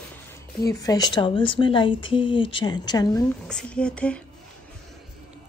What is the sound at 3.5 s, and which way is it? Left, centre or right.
Speech, centre.